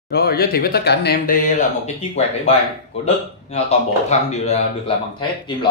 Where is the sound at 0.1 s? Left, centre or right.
Left.